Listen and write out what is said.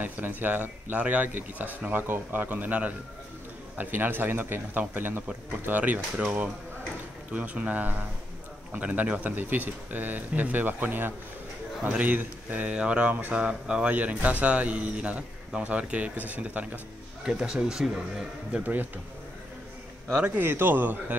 Diferencia larga que quizás nos va a condenar al final sabiendo que no estamos peleando por el puesto de arriba, pero tuvimos un calendario bastante difícil. F, Baskonia, Madrid, ahora vamos a Bayern en casa y nada, vamos a ver qué se siente estar en casa. ¿Qué te ha seducido del proyecto? La verdad que todo.